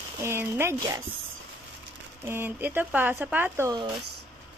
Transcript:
And medyas. And ito pa, sapatos.